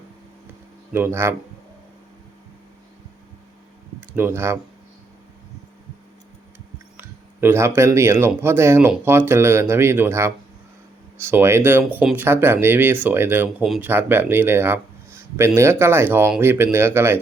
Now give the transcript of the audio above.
ดูนะครับ ดูนะครับ ดูครับเป็นเหรียญหลวงพ่อแดงหลวงพ่อเจริญนะพี่ดูครับ สวยเดิมคมชัดแบบนี้พี่สวยเดิมคมชัดแบบนี้เลยครับ เป็นเนื้อกระไหลทองพี่เป็นเนื้อกระไหล